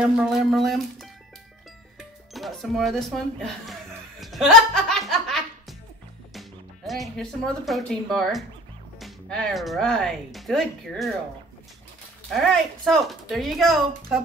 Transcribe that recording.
Merlim. You want some more of this one? All right, here's some more of the protein bar. All right, good girl. All right, so there you go.